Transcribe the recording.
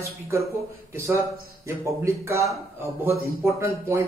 Speaker को कि sir ये पब्लिक का बहुत इंपॉर्टेंट पॉइंट।